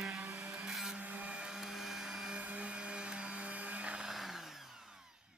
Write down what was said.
(no speech)